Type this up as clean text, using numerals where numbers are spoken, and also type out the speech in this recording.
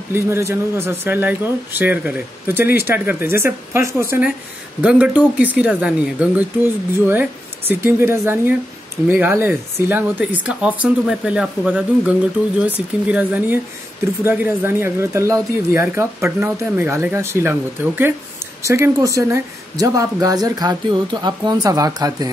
Please मेरे channel को subscribe, like और शेयर करें। तो चलिए स्टार्ट करते हैं। जैसे फर्स्ट क्वेश्चन है, गंगटोक किसकी राजधानी है? गंगटोक जो है सिक्किम की राजधानी है। मेघालय शिलांग होते हैं। इसका ऑप्शन तो मैं पहले आपको बता दूं, गंगटोक जो है सिक्किम की राजधानी है, त्रिपुरा की राजधानी अगरतला होती है, बिहार का पटना होता है, मेघालय का शिलांग होता है। Okay, second question है, जब आप गाजर खाते हो तो आप कौन सा भाग खाते हैं?